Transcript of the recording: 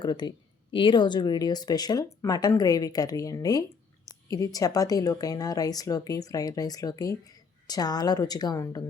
కృతి. ఈరోజు video special mutton gravy curry అండి. ఇది చపాతీలోకైనా, రైస్లోకి, ఫ్రైడ్ రైస్లోకి చాలా రుచిగా ఉంటుంది.